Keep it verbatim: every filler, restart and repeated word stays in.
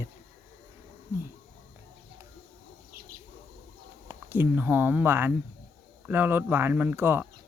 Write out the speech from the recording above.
นี่ กลิ่นหอมหวาน แล้วรสหวานมันก็